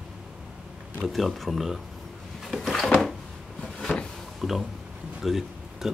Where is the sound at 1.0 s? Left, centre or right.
Centre.